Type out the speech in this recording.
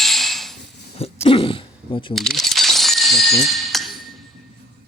Kaç oldu? Bakma.